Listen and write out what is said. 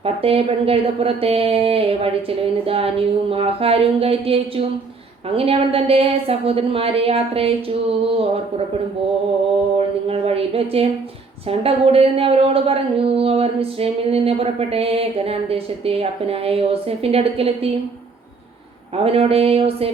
10 പെൺകഴുതപ്പുറത്തെ വഴിച്ചെലവിന് ധാന്യവും ആഹാരവും കയറ്റി അയച്ചു. അങ്ങനെ അവൻ തന്റെ സഹോദരന്മാരെ യാത്രയച്ചു. അവർ പുറപ്പെടുമ്പോൾ നിങ്ങൾ വഴിയിൽ വെച്ച് ശണ്ഠ കൂടരുതെന്ന് അവരോട് പറഞ്ഞു. അവർ മിസ്രയീമിൽ നിന്ന് പുറപ്പെട്ട് കനാൻ ദേശത്തെ അപ്പനായ യോസേഫിന്റെ അടുക്കലെത്തി. അവനോട്, യോസേഫ്.